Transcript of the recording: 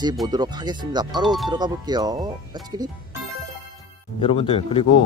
보도록 하겠습니다. 바로 들어가 볼게요. Let's get it. 여러분들, 그리고.